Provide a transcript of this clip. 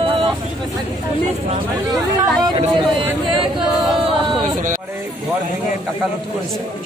ঘর ভেঙে টাকা লুট করেছে।